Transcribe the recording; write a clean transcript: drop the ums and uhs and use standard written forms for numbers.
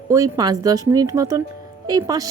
ওই 5-10 মিনিট মতন, এই 5।